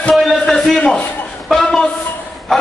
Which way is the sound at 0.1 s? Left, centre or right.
Centre.